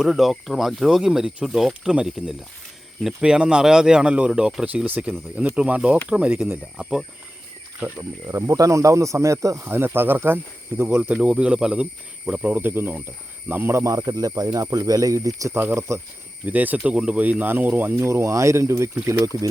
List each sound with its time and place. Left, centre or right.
0.0 s speech: centre
3.2 s speech: centre
4.9 s speech: right
7.9 s speech: right
9.6 s speech: right
13.8 s speech: right
15.5 s speech: right
16.5 s speech: right